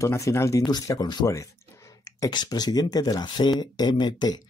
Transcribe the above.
Nacional de Industria con Suárez, expresidente de la CMT.